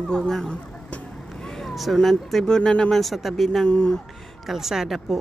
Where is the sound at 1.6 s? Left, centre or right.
Centre.